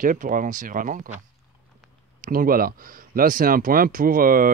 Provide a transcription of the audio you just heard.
Pour avancer vraiment, quoi. Donc voilà, là c'est un point pour